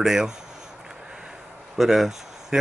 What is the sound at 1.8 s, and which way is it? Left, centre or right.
Speech, centre.